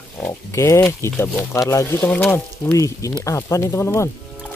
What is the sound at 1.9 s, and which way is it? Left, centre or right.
Speech, left.